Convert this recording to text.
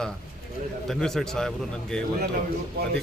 ತನ್ವೀರ್ ಸೇಠ್ ಸಾಹೇಬರು ನನಗೆ ಇವತ್ತು.